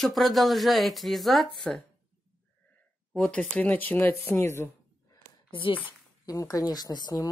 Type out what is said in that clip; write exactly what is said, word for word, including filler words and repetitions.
Еще продолжает вязаться. Вот если начинать снизу. Здесь мы, конечно, снимаем.